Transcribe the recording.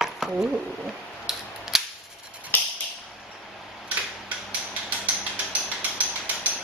Ooh.